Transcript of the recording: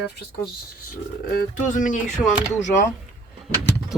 Ja wszystko tu zmniejszyłam dużo.